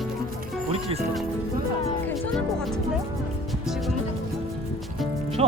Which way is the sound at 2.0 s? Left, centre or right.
Centre.